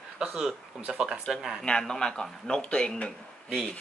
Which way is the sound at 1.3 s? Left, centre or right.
Centre.